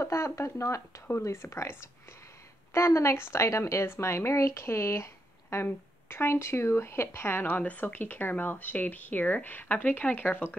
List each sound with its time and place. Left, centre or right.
0.0 s speech: left
1.0 s a woman's voice: left